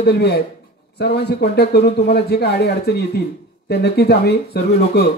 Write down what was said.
दलवी आहेत, सर्वांशी कॉन्टॅक्ट करून तुम्हाला जे काय अडचणी येतील त्या नक्कीच आम्ही सर्व लोक.